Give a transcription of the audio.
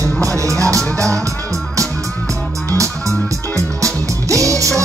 Money after dark. Detroit.